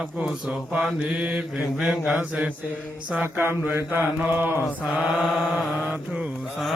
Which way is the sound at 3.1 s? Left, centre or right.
Right.